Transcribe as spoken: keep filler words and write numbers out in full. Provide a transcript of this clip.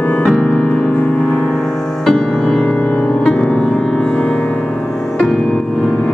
(no speech)